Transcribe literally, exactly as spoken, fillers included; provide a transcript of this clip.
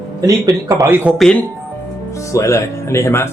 อันนี้เป็นกระเป๋า eco print สวยเลย อันนี้เห็นไหม